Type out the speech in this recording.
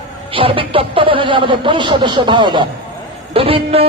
সার্বিক তত্ত্বাবধানে আমাদের পুলিশ সদস্য ভাইয়েরা বিভিন্ন।